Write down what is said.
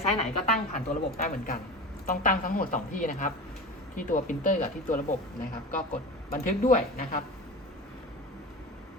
ไซต์ไหนก็ตั้งผ่านตัวระบบได้เหมือนกัน ต้องตั้งทั้งหมด 2 ที่นะครับ ที่ตัวปรินเตอร์กับที่ตัวระบบนะครับ ก็กดบันทึกด้วยนะครับ